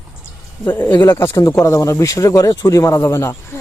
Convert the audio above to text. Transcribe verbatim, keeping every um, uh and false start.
তো এগুলা কাজ কিন্তু করা যাবে না, বিশ্বাসের ঘরে ছুরি মারা যাবে না।